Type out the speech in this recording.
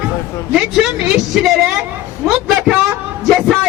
Ve tüm işçilere mutlaka cesaret.